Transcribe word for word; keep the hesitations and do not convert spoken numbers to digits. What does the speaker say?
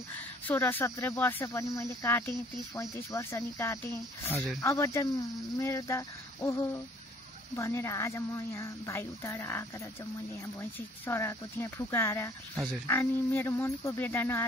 सोह्र सत्र वर्ष पनि मैले काटेँ, तिस पैँतिस वर्ष नि काटेँ। अब चाहिँ मेरो त ओहो भनेर आज म यहाँ भाइ उताबाट आएर चाहिँ मैले यहाँ भैँसी चराएको थिएँ फुकाएर। अनि मेरो मनको वेदना।